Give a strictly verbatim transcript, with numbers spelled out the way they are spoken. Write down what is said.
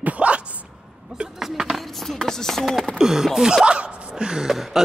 Was? Was hat das mit dir zu tun, dass es so macht? Was?